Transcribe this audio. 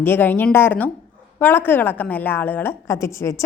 സന്ധ്യ കഴിഞ്ഞിട്ടുണ്ടായിരുന്നു. വിളക്കുകളൊക്കെ മെല്ലെ ആളുകൾ കത്തിച്ച് വെച്ച്.